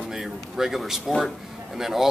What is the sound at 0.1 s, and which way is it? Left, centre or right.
Speech, centre.